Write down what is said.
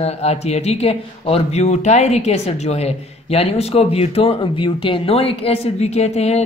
आती है, ठीक है। और ब्यूटायरिक एसिड जो है यानी उसको ब्यूटेनोइक एसिड भी कहते हैं।